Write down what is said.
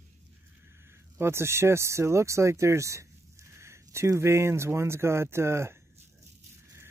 Lots of schists. It looks like there's two veins. One's got